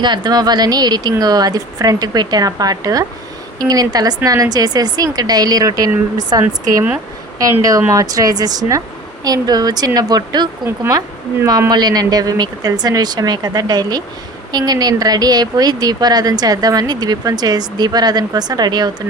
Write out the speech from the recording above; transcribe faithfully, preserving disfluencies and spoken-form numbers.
అర్థం అవ్వాలని ఎడిటింగ్ అది ఫ్రంట్కి పెట్టాను ఆ పార్ట్. ఇంక నేను తలస్నానం చేసేసి ఇంకా daily routine sunscreen and moisturization and చిన్న బొట్టు, కుంకుమ మామూలేనండి, అవి మీకు తెలిసిన విషయమే కదా డైలీ. ఇంక నేను రెడీ అయిపోయి దీపారాధన చేద్దామని దీపం చేసి దీపారాధన కోసం రెడీ అవుతున్నాను.